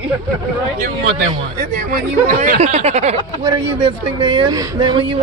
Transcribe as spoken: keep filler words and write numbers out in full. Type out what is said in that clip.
Give them what they want. Is that what you want? What are you, Vince McMahon? Is that what you want?